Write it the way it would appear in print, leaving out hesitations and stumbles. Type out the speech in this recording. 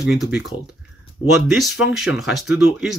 Going to be called. What this function has to do is